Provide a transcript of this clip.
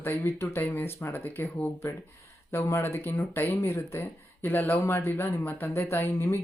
ದಯವಿಟ್ಟು time waste ಮಾಡೋದಕ್ಕೆ ಹೋಗಬೇಡಿ. ಲವ್ ಮಾಡೋದಕ್ಕೆ ಇನ್ನೂ ಟೈಮ್ ಇರುತ್ತೆ. ಇಲ್ಲ ಲವ್ ಮಾಡಲಿಲ್ಲ, ನಿಮ್ಮ ತಂದೆ ತಾಯಿ ನಿಮಗೆ.